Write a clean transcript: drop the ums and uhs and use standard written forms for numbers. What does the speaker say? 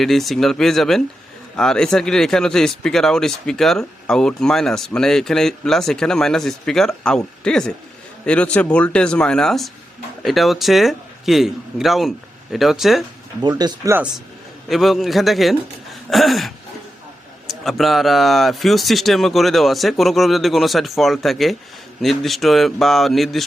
LED signal পেয়ে যাবেন। আর এই সার্কিটের এখানে হচ্ছে speaker out, speaker out minus, মানে এখানে প্লাস, এখানে minus, speaker out, ঠিক আছে। এর হচ্ছে ভোল্টেজ মাইনাস, এটা হচ্ছে কি গ্রাউন্ড, এটা হচ্ছে ভোল্টেজ প্লাস। এবং এখানে দেখেন আপনার ফিউজ সিস্টেম করে দেওয়া আছে। কোনো কোনো যদি কোনো সাইড ফল্ট থাকে নির্দিষ্ট বা নির্দিষ্ট।